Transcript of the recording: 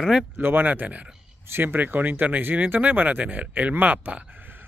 Internet lo van a tener. Siempre con internet y sin internet van a tener el mapa.